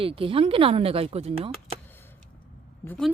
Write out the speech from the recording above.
이렇게 향기 나는 애가 있거든요. 누군?